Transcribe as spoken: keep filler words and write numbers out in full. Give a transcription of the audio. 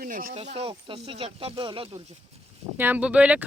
Güneşte, soğukta, sıcakta böyle duracak. Yani bu böyle.